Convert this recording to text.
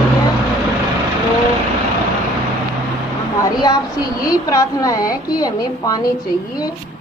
तो हमारी आपसे यही प्रार्थना है कि हमें पानी चाहिए।